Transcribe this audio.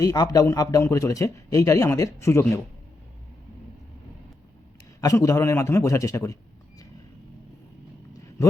এই up down up down করে চলেছে, এইটারই আমাদের সুযোগ নেব। আসুন উদাহরণের মাধ্যমে বোঝার চেষ্টা করি।